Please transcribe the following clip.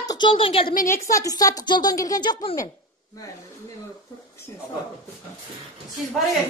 Жолдон келдим мен, 2 саат, 3 сааттык жолдон келген жокмун мен. Сиз бара.